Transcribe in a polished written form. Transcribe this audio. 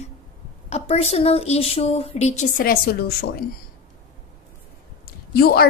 A personal issue reaches resolution. You are